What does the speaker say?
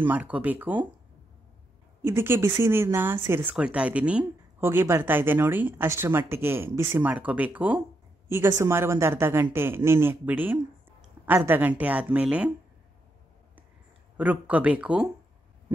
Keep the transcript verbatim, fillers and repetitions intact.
ಮಾಡ್ಕೋಬೇಕು. ಇದಕ್ಕೆ ಬಿಸಿ ನೀರನ್ನ ಸೇರಿಸ್ಕೊಳ್ತಾ ಇದ್ದೀನಿ. ಹೊಗೆ ಬರ್ತಾ ಇದೆ ನೋಡಿ, ಅಷ್ಟರ ಮಟ್ಟಿಗೆ ಬಿಸಿ ಮಾಡ್ಕೋಬೇಕು. ಈಗ ಸುಮಾರು ಒಂದು ಅರ್ಧ ಗಂಟೆ ನೆನೆಯಕ್ಕೆ ಬಿಡಿ. ಅರ್ಧ ಗಂಟೆ ಆದಮೇಲೆ ರುಬ್ಕೋಬೇಕು.